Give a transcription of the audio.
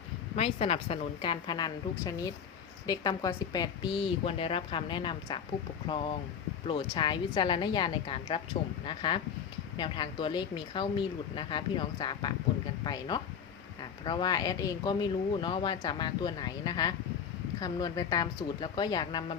ไม่สนับสนุนการพนันทุกชนิด เด็กต่ำกว่า 18 ปี ควรได้รับคำแนะนำจากผู้ปกครอง โปรดใช้วิจารณญาณในการรับชมนะคะ แนวทางตัวเลขมีเข้ามีหลุดนะคะ พี่น้องจ๋าปะปนกันไปเนาะ เพราะว่าแอดเองก็ไม่รู้เนาะว่าจะมาตัวไหนนะคะ คำนวณไปตามสูตรแล้วก็อยากนำมา